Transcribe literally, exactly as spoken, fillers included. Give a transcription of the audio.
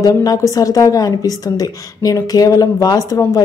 నాకు సరదాగా అనిపిస్తుంది. నేను కేవలం వాస్తవం.